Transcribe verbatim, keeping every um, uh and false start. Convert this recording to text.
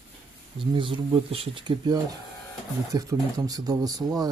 Зміг зробити ще тільки п'ять. Для тих, хто мені там завжди висилає.